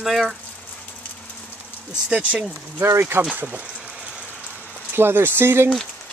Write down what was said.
There. The stitching, very comfortable. Pleather seating.